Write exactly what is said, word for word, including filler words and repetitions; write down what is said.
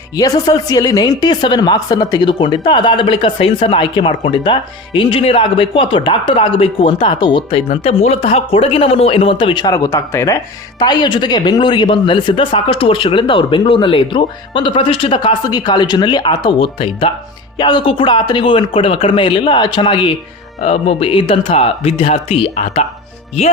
S S L ಸಿಯಲ್ಲಿ ninety seven marks ಅನ್ನು ತೆಗೆದುಕೊಂಡಿದ್ದ. ಅದಾದ ಬಳಿಕ ಸೈನ್ಸ್ ಅನ್ನು ಆಯ್ಕೆ ಮಾಡಿಕೊಂಡಿದ್ದ. ಇಂಜಿನಿಯರ್ ಆಗಬೇಕು ಅಥವಾ ಡಾಕ್ಟರ್ ಆಗಬೇಕು ಅಂತ ಆತ ಓದ್ತಾ ಇದ್ದಂತೆ. ಮೂಲತಃ ಕೊಡಗಿನವನು ಎನ್ನುವಂಥ ವಿಚಾರ ಗೊತ್ತಾಗ್ತಾ ಇದೆ. ತಾಯಿಯ ಜೊತೆಗೆ ಬೆಂಗಳೂರಿಗೆ ಬಂದು ನೆಲೆಸಿದ್ದ. ಸಾಕಷ್ಟು ವರ್ಷಗಳಿಂದ ಅವರು ಬೆಂಗಳೂರಿನಲ್ಲೇ ಇದ್ರು. ಒಂದು ಪ್ರತಿಷ್ಠಿತ ಖಾಸಗಿ ಕಾಲೇಜಿನಲ್ಲಿ ಆತ ಓದ್ತಾ ಇದ್ದ. ಯಾವುದಕ್ಕೂ ಕೂಡ ಆತನಿಗೂ ಏನು ಕಡಿಮೆ ಕಡಿಮೆ ಇರಲಿಲ್ಲ. ಚೆನ್ನಾಗಿ ಆ, ಮ- ಇದ್ದಂಥ ವಿದ್ಯಾರ್ಥಿ ಆತ.